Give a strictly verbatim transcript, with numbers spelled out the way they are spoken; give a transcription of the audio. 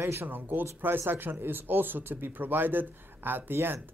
On gold's price action is also to be provided at the end.